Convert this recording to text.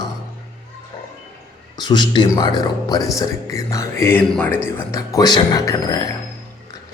ಸೃಷ್ಟಿ ಮಾಡಿರೋ ಪರಿಸರಕ್ಕೆ ನಾವೇನು ಮಾಡಿದ್ದೀವಿ ಅಂತ ಕ್ವಶನ್ ಹಾಕೊಂಡ್ರೆ.